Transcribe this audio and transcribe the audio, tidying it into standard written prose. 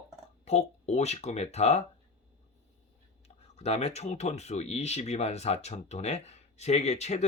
폭 59m, 그 다음에 총톤수 22만 4천 톤의 세계 최대.